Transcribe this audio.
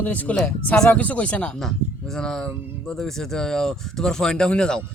স্কুলে স্যাররাও কিছু কইছে না? না, বুঝছে না, বলতে গেছে তো, তোমার পয়েন্টটা শুনে যাও।